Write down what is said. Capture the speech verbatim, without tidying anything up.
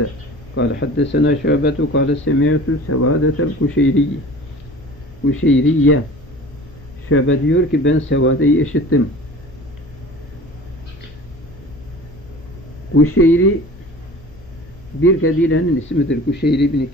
Kâle haddesena Şu'betu kâle semi'tu Sevadetel Kuşeyri. Kuşeyriye. Şu'be diyor ki ben Sevade'yi işittim. Kuşeyri bir kabilenin ismidir. Kuşeyri bin